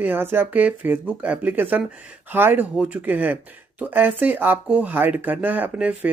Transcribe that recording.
यहाँ से आपके Facebook application hide हो चुके हैं। तो ऐसे ही आपको हाइड करना है अपने।